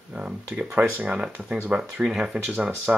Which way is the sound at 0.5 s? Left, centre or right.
Centre.